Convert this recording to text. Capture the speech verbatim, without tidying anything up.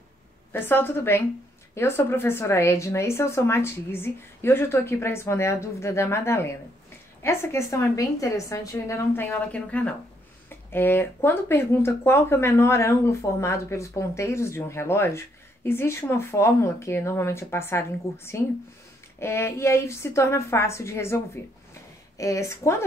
Pessoal, tudo bem? Eu sou a professora Edna, esse é o Somatize e hoje eu tô aqui para responder a dúvida da Madalena. Essa questão é bem interessante, eu ainda não tenho ela aqui no canal. É, quando pergunta qual que é o menor ângulo formado pelos ponteiros de um relógio, existe uma fórmula que normalmente é passada em cursinho, é, e aí se torna fácil de resolver. É, quando